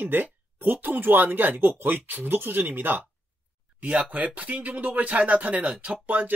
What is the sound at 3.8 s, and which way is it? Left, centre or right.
Speech, right.